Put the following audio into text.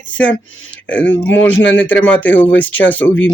Можна не тримати його весь час у.